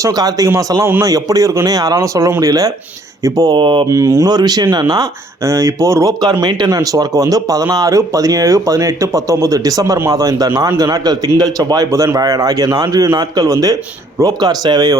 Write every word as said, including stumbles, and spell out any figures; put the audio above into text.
கார்த்திகை மாதம்லாம் இன்னும் எப்படி இருக்குன்னு யாராலும் சொல்ல முடியல. இப்போது இன்னொரு விஷயம் என்னென்னா, இப்போது rope car maintenance work வந்து பதினாறு, பதினேழு, பதினெட்டு, பத்தொம்பது டிசம்பர் மாதம் இந்த நான்கு நாட்கள், திங்கள், செவ்வாய், புதன், வியாழன் ஆகிய நான்கு நாட்கள் வந்து ரோப் கார் சேவை.